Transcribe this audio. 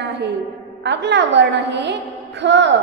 है। अगला वर्ण है ख।